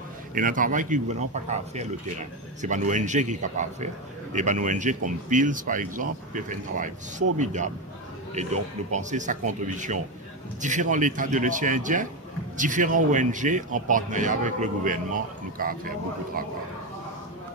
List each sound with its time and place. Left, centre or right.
0.3 s speech: right
8.9 s speech: right